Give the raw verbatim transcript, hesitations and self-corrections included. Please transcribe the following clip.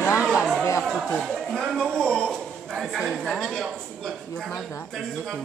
Young and barefooted. He says, ah, your mother is making.